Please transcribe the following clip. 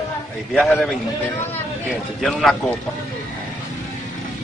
El viaje de vino que se llena una copa.